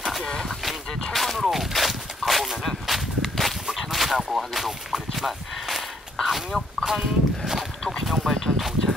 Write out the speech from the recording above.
근데 이제 최근으로 가보면은 뭐 최근이라고 하기도 그렇지만 강력한 국토 균형 발전 정책을.